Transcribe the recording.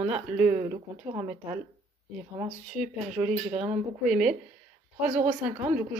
On a le contour en métal. Il est vraiment super joli, j'ai vraiment beaucoup aimé. 3,50 €, du coup.